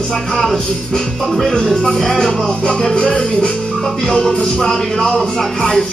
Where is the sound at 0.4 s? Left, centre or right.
Centre.